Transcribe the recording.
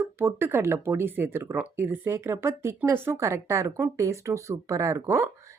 பொட்டுக்கடலை பொடி சேர்த்துருக்குறோம். இது சேர்க்குறப்ப திக்னஸும் கரெக்டாக இருக்கும், டேஸ்ட்டும் சூப்பராக இருக்கும்.